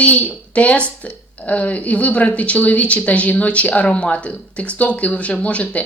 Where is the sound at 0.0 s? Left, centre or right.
Left.